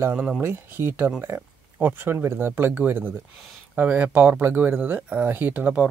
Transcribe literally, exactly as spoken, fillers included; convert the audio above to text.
നമ്മൾ ഹീറ്ററിന്റെ ഓപ്ഷൻ വരുന്നത്, പ്ലഗ് വരുന്നത്, പവർ പ്ലഗ് വരുന്നത്, ഹീറ്ററിന്റെ പവർ.